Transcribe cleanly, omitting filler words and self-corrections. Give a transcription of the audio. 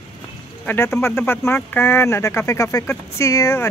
Ada tempat-tempat makan, ada kafe-kafe kecil,